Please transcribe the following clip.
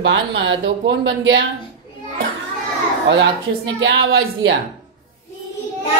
बाण मारा तो कौन बन गया? और राक्षस ने क्या आवाज दिया?